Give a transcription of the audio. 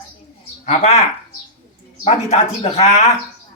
หาป้า ป้ามีตาทิพย์เหรอคะ?